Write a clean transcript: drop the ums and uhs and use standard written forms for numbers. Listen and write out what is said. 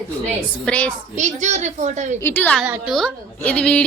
Spray. Photo. ఇటు కాదు, అటు. ఇది వీడియో.